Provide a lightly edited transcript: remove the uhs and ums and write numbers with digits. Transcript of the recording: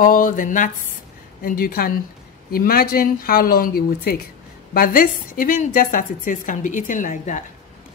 All the nuts, and you can imagine how long it will take. But this, even just as it is, can be eaten like that.